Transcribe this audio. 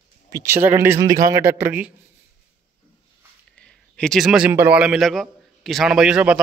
पीछे से कंडीशन दिखाएंगे ट्रैक्टर की। हिच इसमें सिंपल वाला मिलेगा। किसान भाइयों से बता।